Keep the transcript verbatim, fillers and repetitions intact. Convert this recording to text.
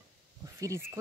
और फिर इसको।